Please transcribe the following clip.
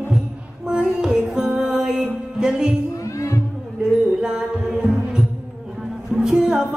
ไม่เคยจะลิ้น ดื้อรั้น เชื่อ